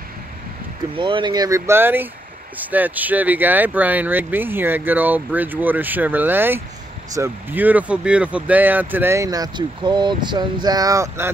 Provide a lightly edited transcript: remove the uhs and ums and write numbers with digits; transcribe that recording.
Good morning, everybody. It's that Chevy guy, Brian Rigby, here at good old Bridgewater Chevrolet. It's a beautiful, beautiful day out today. Not too cold, sun's out, not